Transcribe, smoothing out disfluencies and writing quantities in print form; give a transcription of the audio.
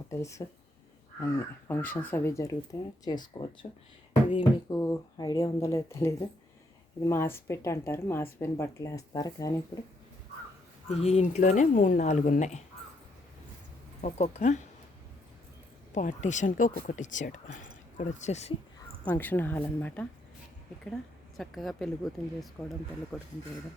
Hotels అన్ని functions అవి జరిగితే చేసుకోవచ్చు. ఇది మీకు ఐడియా ఉందో లేదో తెలియదు, ఇది మాసిపెట్టి అంటారు. మాసిపోయిన బట్టలు వేస్తారు. కానీ ఇప్పుడు ఈ ఇంట్లోనే 3-4 ఉన్నాయి. ఒక్కొక్క పార్టీషన్కి ఒక్కొక్కటి ఇచ్చాడు. ఇక్కడ వచ్చేసి ఫంక్షన్ హాల్ అనమాట. ఇక్కడ చక్కగా పెళ్లి కూతురు చేసుకోవడం, పెళ్లి కొడుకుని చేయడం.